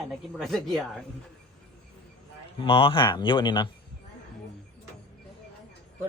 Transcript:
นะกินบ่ได้สักอย่าง หมอห้ามอยู่อันนี้นะ เพิ่